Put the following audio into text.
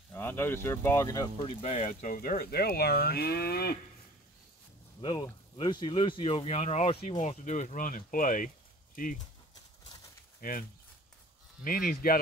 Now, I notice they're bogging up pretty bad, so they'll learn. Little Lucy over yonder, all she wants to do is run and play. She and Minnie's got